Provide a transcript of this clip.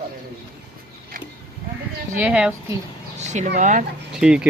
ये है उसकी शलवार। ठीक।